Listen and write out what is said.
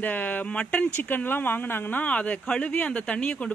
mutton சிக்கன்லாம் வாங்கினாங்கன்னா அதை கழுவி அந்த தண்ணியை கொண்டு